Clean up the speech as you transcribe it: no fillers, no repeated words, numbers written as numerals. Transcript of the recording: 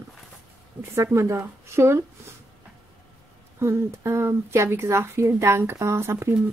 Wie sagt man da? Schön. Und ja, wie gesagt, vielen Dank, Supreme.